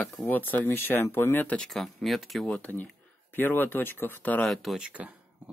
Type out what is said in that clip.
Так, вот совмещаем по меточкам. Метки вот они. Первая точка, вторая точка.